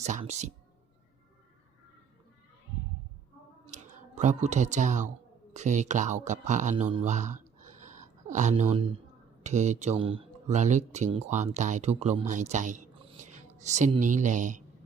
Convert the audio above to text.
30 พระพุทธเจ้าเคยกล่าวกับพระอานนท์ว่า อานนท์เธอจงระลึกถึงความตายทุกลมหายใจ เช่นนี้แล